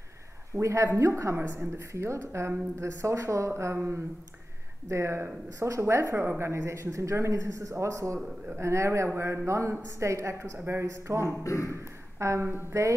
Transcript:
We have newcomers in the field, the social welfare organizations. In Germany, this is also an area where non-state actors are very strong. They